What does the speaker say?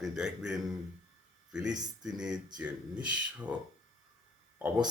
দেখবেন ফিলিস্তিনের যে নিঃস্ব অবস্থা।